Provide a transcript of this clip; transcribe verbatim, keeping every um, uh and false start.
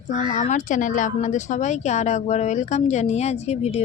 আমার চ্যানেলে আপনাদের সবাইকে আর একবার welcome জানিয়ে আজকে ভিডিও।